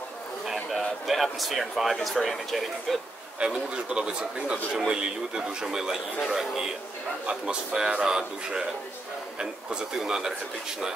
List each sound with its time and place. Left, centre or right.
0.5 s speech: centre
3.3 s a man's voice: centre
7.2 s a man's voice: centre